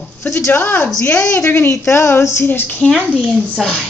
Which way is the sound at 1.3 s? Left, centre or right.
Left.